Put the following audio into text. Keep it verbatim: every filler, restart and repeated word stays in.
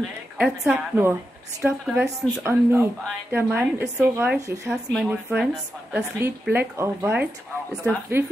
Er zappt nur. Stop Questions on Me. Der Mann ist so reich, ich hasse meine Friends. Das Lied Black or White ist der.